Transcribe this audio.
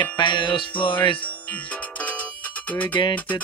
By those floors. We're getting to